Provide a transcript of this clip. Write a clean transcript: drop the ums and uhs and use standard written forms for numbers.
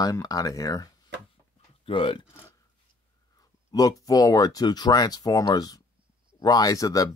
I'm out of here. Good. Look forward to Transformers Rise of the